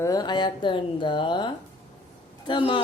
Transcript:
Ayaklarını da. Tamam.